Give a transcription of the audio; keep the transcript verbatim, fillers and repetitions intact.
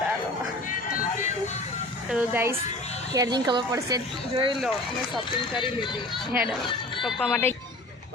તો ગાઈસ, ઘેર જઈને ખબર પડશે. જોઈ લો, અમે શોપિંગ કરી લીધી. હેડો, પપ્પા માટે.